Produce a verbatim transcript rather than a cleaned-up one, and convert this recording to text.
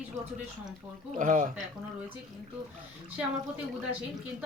বছরের সম্পর্ক ওনার সাথে এখনো রয়েছে, কিন্তু সে আমার প্রতি উদাসীন, কিন্তু।